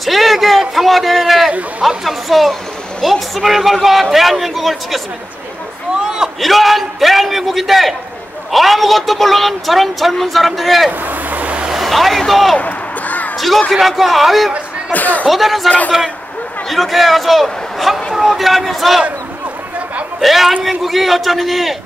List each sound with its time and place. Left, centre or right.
0.0 s a sound: centre
1.8 s a woman's voice: centre
6.0 s a sound: centre
6.4 s a woman's voice: centre
10.9 s vehicle: right
11.7 s speech: centre
12.5 s a sound: left
13.7 s a woman's voice: centre
14.9 s speech: left
15.2 s a woman's voice: centre
20.2 s a man's voice: centre